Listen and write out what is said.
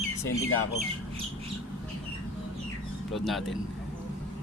Sending ako. Upload natin.